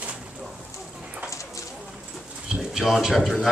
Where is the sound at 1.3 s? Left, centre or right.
Left.